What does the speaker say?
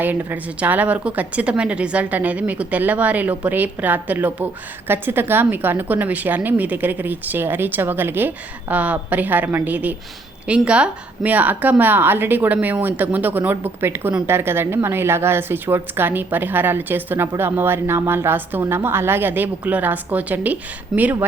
రాయండి ఫ్రెండ్స్. చాలా వరకు ఖచ్చితమైన రిజల్ట్ అనేది మీకు తెల్లవారేలోపు, రేపు రాత్రిలోపు ఖచ్చితంగా మీకు అనుకున్న విషయాన్ని మీ దగ్గరికి రీచ్ అవ్వగలిగే పరిహారం అండి ఇది. ఇంకా మీ అక్క ఆల్రెడీ కూడా మేము ఇంతకుముందు ఒక నోట్బుక్ పెట్టుకుని ఉంటారు కదండి. మనం ఇలాగా స్విచ్ వర్డ్స్ కానీ పరిహారాలు చేస్తున్నప్పుడు అమ్మవారి నామాలు రాస్తూ ఉన్నాము. అలాగే అదే బుక్లో రాసుకోవచ్చండి మీరు.